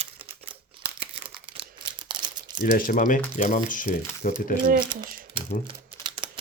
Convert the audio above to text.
Ile jeszcze mamy? Ja mam trzy. To ty też masz. No ja też. Mhm.